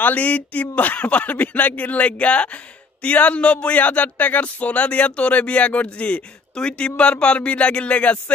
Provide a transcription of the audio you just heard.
আলি টিপবার পারবি না কি লেগা? 93,000 টাকার সোনা দিয়া তোরে বিয়া করছি, তুই টিপবার পারবি না কি লেগা?